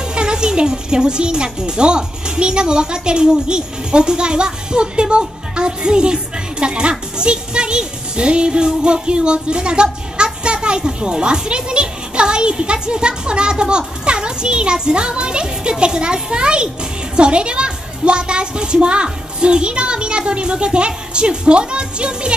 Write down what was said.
楽しんできてほしいんだけど、みんなも分かってるように屋外はとっても暑いです。だからしっかり水分補給をするなど暑さ対策を忘れずに、可愛いピカチュウとこの後も楽しい夏の思い出作ってください。それでは私たちは次の港に向けて出港の準備。